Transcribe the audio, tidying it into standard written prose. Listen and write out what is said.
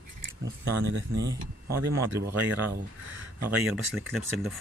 والثاني الاثنين هذه ما أدري بغيره أو أغير بس ال clips اللي.